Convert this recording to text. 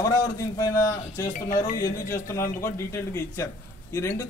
ఎవరెవరు దీనిపైన చేస్తున్నారు, ఎందుకు చేస్తున్నారు కూడా డీటెయిల్గా ఇచ్చారు. ఈ రెండు.